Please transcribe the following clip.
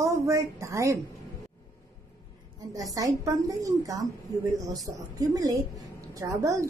Over time. And aside from the income, you will also accumulate travel.